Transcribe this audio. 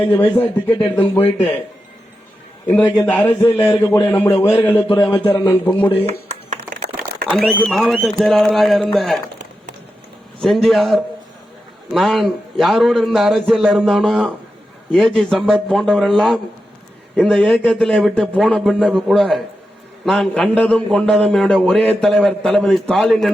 5 பைசா ticket எடுத்துன்னு போயிட்டு இன்றைக்கு இந்த அரசியலில் இருக்கக்கூடிய நம்முடைய உயர்கல்வித்துறை அமைச்சர் அண்ணன் பொன்முடி, அன்றைக்கு மாவட்ட செயலாளராக இருந்த செஞ்சியார், நான் யாரோடு இருந்த அரசியல் இருந்தானோ ஏஜி சம்பத் போன்றவரெல்லாம் இந்த இயக்கத்திலே விட்டு போன பின்னர் கூட நான் கண்டதும் கொண்டதும் என்னுடைய ஒரே தலைவர் தளபதி ஸ்டாலின்.